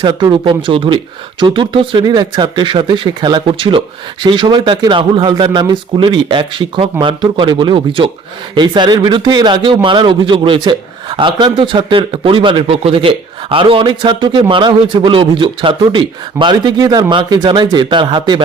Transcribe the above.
ছাত্র রূপম চৌধুরী। চতুর্থ শ্রেণীর এক ছাত্রের সাথে সে খেলা করছিল। সেই সময় তাকে রাহুল হালদার নামে স্কুলেরই এক শিক্ষক মারধর করে বলে অভিযোগ। এই স্যারের বিরুদ্ধে এর আগেও মারার অভিযোগ রয়েছে আক্রান্ত ছাত্রের পরিবারের পক্ষ থেকে। আরও অনেক ছাত্রকে মারা হয়েছে বলে অভিযোগ। ছাত্রটি বাড়িতে গিয়ে তার মাকে জানায় যে তার হাতে।